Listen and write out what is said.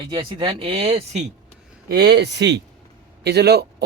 এই যে AC then, AC AC, এই হলো।